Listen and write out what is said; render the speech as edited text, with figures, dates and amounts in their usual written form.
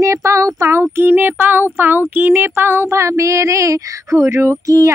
নেপাওঁ, পাওঁ কি নেপাওঁ, পাওঁ কি নেপাওঁ ভাবেৰে সুৰুকীয়া।